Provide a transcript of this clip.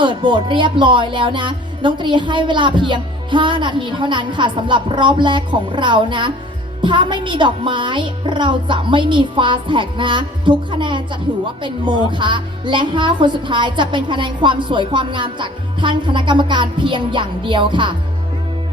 ปิดโหวตเรียบร้อยแล้วนะ น้องตรีให้เวลาเพียง 5 นาทีเท่านั้นค่ะสำหรับรอบแรกของเรานะ ถ้าไม่มีดอกไม้เราจะไม่มี fast track นะ ทุกคะแนนจะถือว่าเป็นโมฆะและ 5 คนสุดท้ายจะเป็นคะแนนความสวยความงามจากท่านคณะกรรมการเพียงอย่างเดียวค่ะ